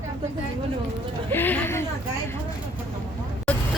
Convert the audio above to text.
তো।